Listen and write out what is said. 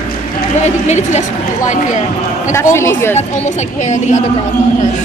Made it to this line here. That's really good. That's almost like where the other girls are.